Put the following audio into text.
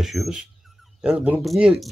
Yaşıyoruz. Yani bunu bu niye?